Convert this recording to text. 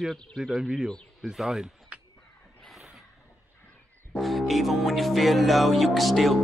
Seht ein Video. Bis dahin. Even when you feel low, you can still.